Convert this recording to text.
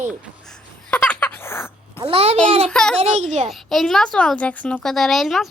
Allah'ım yarabbim, nereye gidiyor? Elmas mı alacaksın, o kadar elmas?